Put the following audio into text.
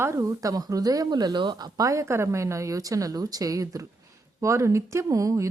వారు తమ హృదయములలో అపాయకరమైన యోచనలు చేయుదురు. వారు నిత్యము.